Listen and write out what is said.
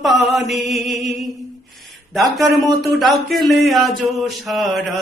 পানি, ডাকার মতো ডাকলে আজও সাড়া।